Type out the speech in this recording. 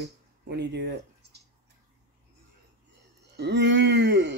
When you do it.